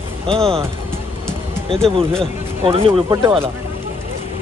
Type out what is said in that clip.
हाँ, ये तो ओढ़नी दुपट्टे वाला।